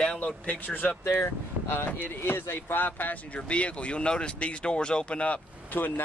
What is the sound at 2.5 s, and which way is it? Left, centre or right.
Speech, left.